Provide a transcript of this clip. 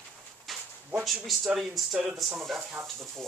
What should we study instead of the sum of f hat to the full